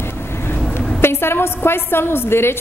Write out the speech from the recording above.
Pensarmos quais são os direitos.